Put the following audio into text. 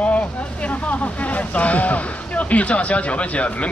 玉炸虾球欲食，毋免。